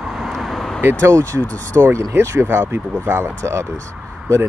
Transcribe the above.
It told you the story and history of how people were violent to others, but it